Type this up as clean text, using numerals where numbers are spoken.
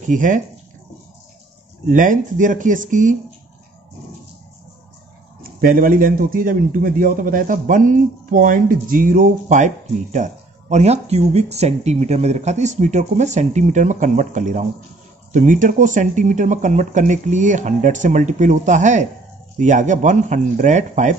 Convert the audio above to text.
है, लेंथ दे रखी है इसकी, पहले वाली लेंथ होती है जब इंटू में दिया होता बताया था 1.05 मीटर, और यहाँ क्यूबिक सेंटीमीटर में रखा था। इस मीटर को मैं सेंटीमीटर में कन्वर्ट कर ले रहा हूँ, तो मीटर को सेंटीमीटर में कन्वर्ट करने के लिए 100 से मल्टीपल होता है, तो ये आ गया 105।